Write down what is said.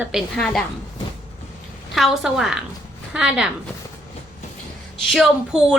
จะเป็นผ้าดำ เทาสว่าง ผ้าดำชมพู